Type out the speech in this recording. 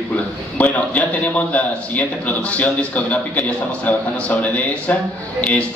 Bueno, ya tenemos la siguiente producción discográfica, ya estamos trabajando sobre esa.